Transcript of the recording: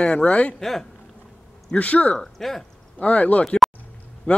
Man, right? Yeah. You're sure? Yeah. All right, look.